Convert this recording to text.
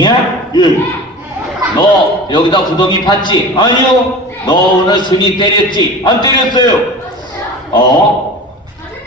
예? 예. 너 여기다 구덩이 팠지? 아니요. 너 오늘 순이 때렸지? 안 때렸어요. 어?